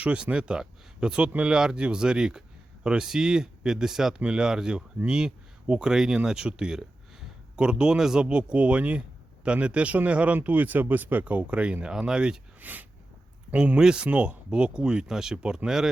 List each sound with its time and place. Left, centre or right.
0.0 s speech: right
12.5 s a sound: right
13.5 s speech: right
13.7 s speech: centre
14.1 s speech: right